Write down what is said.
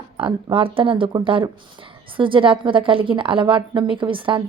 వార్తను అందుకుంటారు. సృజనాత్మకత కలిగిన అలవాటును మీకు విశ్రాంతి.